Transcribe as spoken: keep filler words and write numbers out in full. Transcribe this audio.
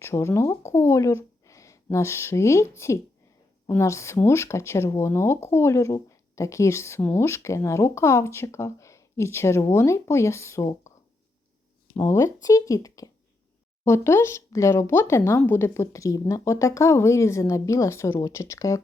Чорного кольору. На шийці у нас смужка червоного кольору, такі ж смужки на рукавчиках і червоний поясок. Молодці, дітки! Отож, для роботи нам буде потрібна отака вирізана біла сорочечка,